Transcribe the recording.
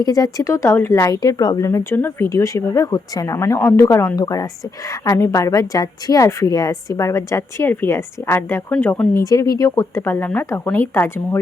দিকে যাচ্ছি তো তাও লাইটের প্রবলেমের জন্য ভিডিও সেভাবে হচ্ছে না, মানে অন্ধকার অন্ধকার আসছে। আমি বারবার যাচ্ছি আর ফিরে আসছি, বারবার যাচ্ছি আর ফিরে আসছি। আর দেখুন যখন নিজের ভিডিও করতে পারলাম না তখন এই তাজমহল।